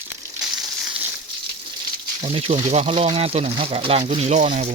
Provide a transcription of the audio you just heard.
พอในช่วงที่ว่าเขารองานตัวนั้นเขาก็ล้างตัวนี้รอนะครับผม